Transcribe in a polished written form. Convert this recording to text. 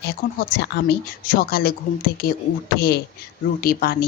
এখন হচ্ছে আমি সকালে ঘুম থেকে উঠে রুটি বানিয়ে।